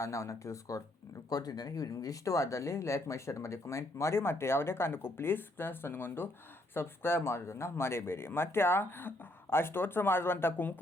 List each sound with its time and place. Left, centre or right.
0.0 s speech: left
1.3 s speech: left